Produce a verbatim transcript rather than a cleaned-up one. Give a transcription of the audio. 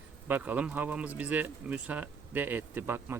Bakalım havamız bize müsaade etti bakmak.